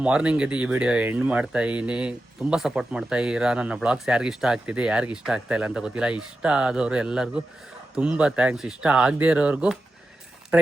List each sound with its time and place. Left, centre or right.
0.0 s speech: centre